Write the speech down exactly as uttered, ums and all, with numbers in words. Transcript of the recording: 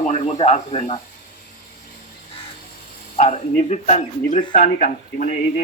মনের মধ্যে আসবে না। আর নিবৃত্তা নিবৃত্তানি কাঙ্ক্ষতি, মানে এই যে।